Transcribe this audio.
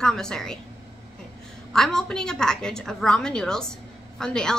Commissary. Okay. I'm opening a package of ramen noodles from the